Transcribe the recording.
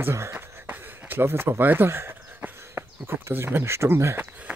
Also, ich laufe jetzt mal weiter und gucke, dass ich meine Stunde